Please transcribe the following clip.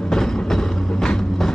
(no speech)